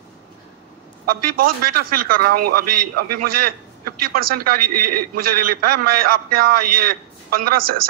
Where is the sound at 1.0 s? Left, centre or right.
Right.